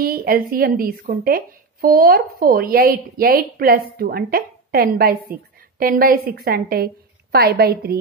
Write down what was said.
LCM తీసుకుంటే 4 4 8, 8 + 2 అంటే 10/6, 10/6 అంటే 5/3.